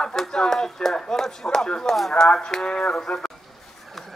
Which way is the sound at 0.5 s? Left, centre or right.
Centre.